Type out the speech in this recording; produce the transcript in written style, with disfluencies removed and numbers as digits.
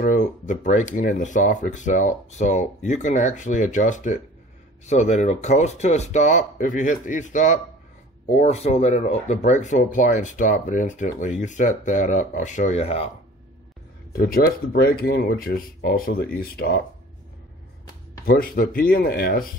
Through the braking and the soft accel, so you can actually adjust it so that it'll coast to a stop if you hit the e-stop, or so that the brakes will apply and stop it instantly. You set that up, I'll show you how. To adjust the braking, which is also the e-stop, push the P and the S.